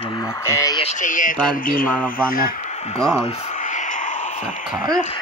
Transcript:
Jeszcze jeden. Barbie malowane golf. Za.